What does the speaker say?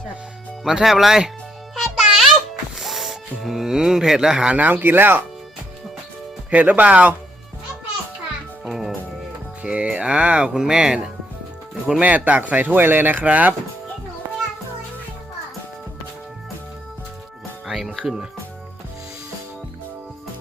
มันแทบอะไร แค่ไหน อื้อหือเผ็ดแล้วหาน้ำกินแล้ว เผ็ดหรือเปล่า ไม่เผ็ดค่ะ โอเค อ้าว คุณแม่ เดี๋ยวคุณแม่ตักใส่ถ้วยเลยนะครับ เดี๋ยวหนูไปเอาถ้วยมาก่อน ไอมันขึ้นนะ